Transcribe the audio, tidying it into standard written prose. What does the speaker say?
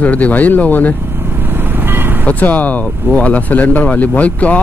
कर दी भाई इन लोगों ने। अच्छा वो वाला सिलेंडर वाली, भाई क्या।